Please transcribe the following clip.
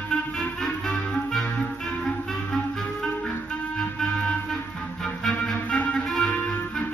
(no speech)